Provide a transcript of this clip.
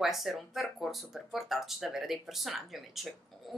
Può essere un percorso per portarci ad avere dei personaggi invece